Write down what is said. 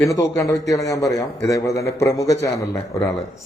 പിന്നെ തോക്കേണ്ട വ്യക്തികളെ ഞാൻ പറയാം. ഇതേപോലെ തന്നെ പ്രമുഖ ചാനലിനെ ഒരാളെ.